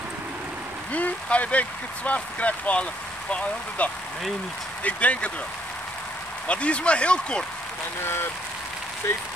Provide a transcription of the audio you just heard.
Nu ga je denk ik het zwaarste krijgen van heel de dag. Nee, niet. Ik denk het wel. Maar die is maar heel kort. We zijn 7.